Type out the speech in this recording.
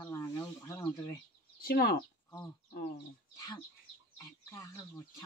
Sima. Oh. Oh. Thang. Ka.